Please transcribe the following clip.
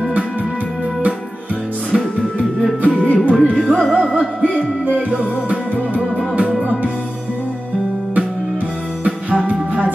슬피 울고 있네요.